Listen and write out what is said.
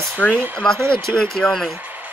3. I think they 2-hit KO me.